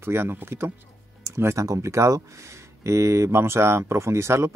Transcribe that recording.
Estudiando un poquito, no es tan complicado. Vamos a profundizarlo.